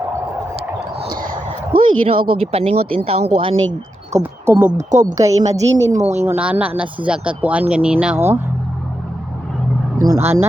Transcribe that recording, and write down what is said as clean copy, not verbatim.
Uy, Ginoo ko, gipaningot intawon ko anig kumubkob kay imaginein mo ingon ana na si Zaka kuan ganina oh. Ingon ana.